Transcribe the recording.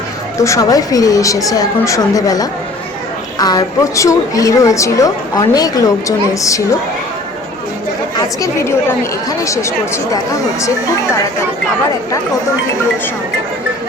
তো সবাই ফিরে এসেছে এখন সন্ধেবেলা। আর প্রচুর ভিড় হয়েছিল, অনেক লোকজন এসেছিল। আজকের ভিডিওটা আমি এখানে শেষ করছি। দেখা হচ্ছে খুব তাড়াতাড়ি আবার একটা নতুন ভিডিওর সঙ্গে।